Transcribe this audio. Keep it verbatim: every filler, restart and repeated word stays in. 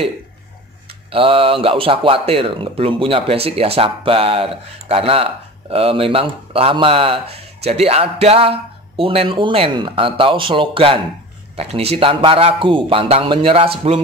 eh, nggak usah khawatir, belum punya basic ya sabar, karena eh, memang lama. Jadi ada unen-unen atau slogan teknisi tanpa ragu, pantang menyerah sebelum.